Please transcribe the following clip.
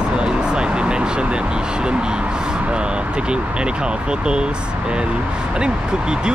Inside they mentioned that we shouldn't be taking any kind of photos, and I think could be due